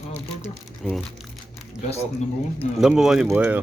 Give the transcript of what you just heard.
Burger? Best number one. Number one이 뭐예요?